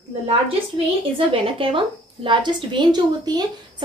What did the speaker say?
The largest vein is a vena cava. Largest vein जो होती है।